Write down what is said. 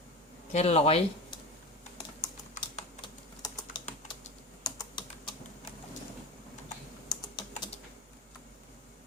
แค่ร้อย